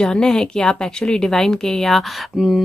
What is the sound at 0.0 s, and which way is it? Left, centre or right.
Speech, centre.